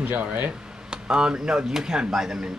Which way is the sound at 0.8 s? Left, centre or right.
Right.